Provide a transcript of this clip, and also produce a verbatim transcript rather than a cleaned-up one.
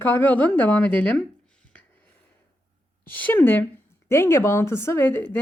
Kahve alın, devam edelim. Şimdi denge bağıntısı ve